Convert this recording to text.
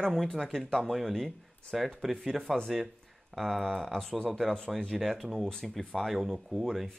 Muito naquele tamanho ali, certo? Prefira fazer as suas alterações direto no Simplify ou no Cura, enfim.